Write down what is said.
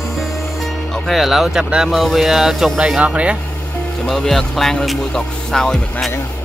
OK ឥឡូវចាប់ផ្ដើមមើលវាជោគដីទាំងអស់គ្នាចាំមើលវាខ្លាំងឬមួយក៏ខ្សោយមិនមកអញ្ចឹង។